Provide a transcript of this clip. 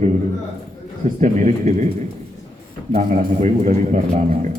ஒரு சிஸ்டம் இருக்குது, நாங்கள் அங்கே போய் உதவி பெறலாம்.